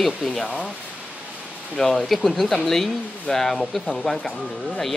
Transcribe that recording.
Dục từ nhỏ, rồi cái khuynh hướng tâm lý và một cái phần quan trọng nữa là.